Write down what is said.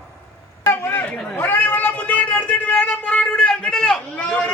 ഒരടി വെള്ളം മുന്നോട്ട് എടുത്തിട്ട് വേണം പുറകോട്ട് വിടാൻ, കേട്ടല്ലോ.